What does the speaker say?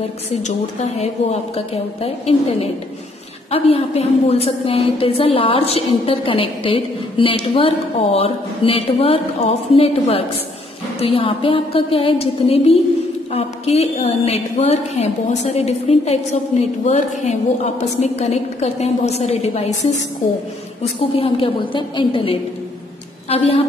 से जोड़ता है वो आपका क्या होता है, इंटरनेट। अब यहाँ पे हम बोल सकते हैं it is a large interconnected network और network of networks. तो यहाँ पे आपका क्या है, जितने भी आपके नेटवर्क हैं, बहुत सारे different types of network हैं, वो आपस में कनेक्ट करते हैं बहुत सारे डिवाइसेस को, उसको भी हम क्या बोलते हैं, इंटरनेट। अब यहाँ।